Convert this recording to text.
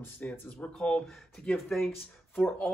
Circumstances. We're called to give thanks for all.